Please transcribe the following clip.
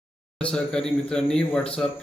सहकारी मित्रांनी व्हॉट्सअप.